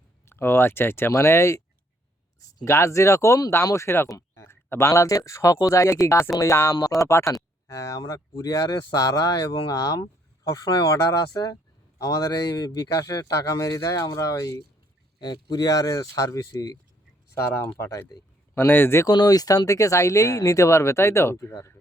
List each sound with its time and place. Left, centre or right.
0.3 s speech: left
2.6 s speech: left
15.2 s speech: left
17.3 s speech: left
19.0 s speech: left